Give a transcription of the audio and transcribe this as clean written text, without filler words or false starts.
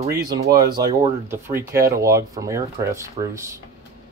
The reason was I ordered the free catalog from Aircraft Spruce.